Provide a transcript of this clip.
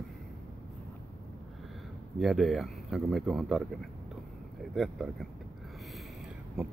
Jädeä. Onko me tuohon tarkennettu? Ei tee tarkennettu. Mutta